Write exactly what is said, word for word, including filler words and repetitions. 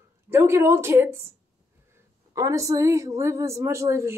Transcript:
Don't get old, kids. Honestly, live as much life as